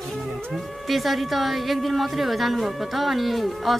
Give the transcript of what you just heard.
त्यसरी त एक दिन मात्रै हो जानुभएको त, अनि